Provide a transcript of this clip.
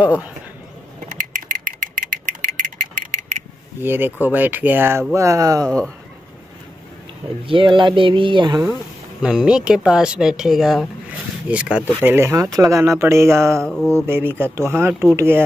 ये देखो बैठ गया, वाह। ये वाला बेबी यहाँ मम्मी के पास बैठेगा। इसका तो पहले हाथ लगाना पड़ेगा। वो बेबी का तो हाथ टूट गया।